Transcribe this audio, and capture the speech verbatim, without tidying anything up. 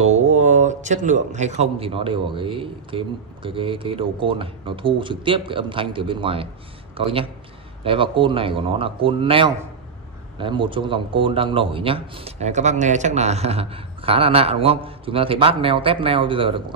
Tố chất lượng hay không thì nó đều ở cái cái cái cái cái đầu côn này, nó thu trực tiếp cái âm thanh từ bên ngoài các bác nhé. Đấy, và côn này của nó là côn neo. Đấy, một trong dòng côn đang nổi nhá. Đấy, các bác nghe chắc là khá là lạ đúng không? Chúng ta thấy bát neo, tép neo bây giờ.